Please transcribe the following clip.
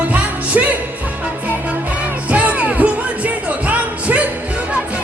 당신! 자, 여기 두 번째도 당신!